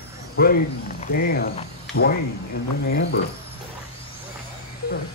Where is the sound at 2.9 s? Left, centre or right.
Left.